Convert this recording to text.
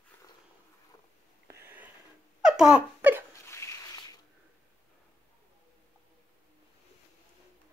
Отак.